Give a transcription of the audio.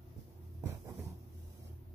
(no speech)